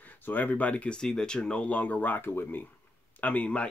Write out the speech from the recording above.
So everybody can see that you're no longer rocking with me. I mean, my